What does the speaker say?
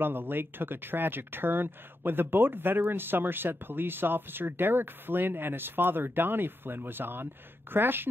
On the lake took a tragic turn when the boat veteran Somerset police officer Derek Flynn and his father Donnie Flynn was on crashed.